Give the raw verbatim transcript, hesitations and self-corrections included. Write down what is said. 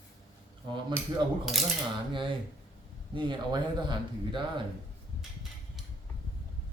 อ๋อ มันคืออาวุธของทหารไง นี่ไง เอาไว้ให้ทหารถือได้